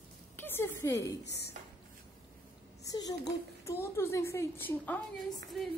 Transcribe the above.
O que você fez? Você jogou todos os enfeitinhos. Ai, a estrelinha.